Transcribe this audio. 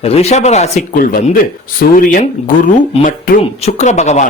ரிஷப ராசிக்குள் வந்து சூரியன், குரு மற்றும் சுக்கிர பகவான்.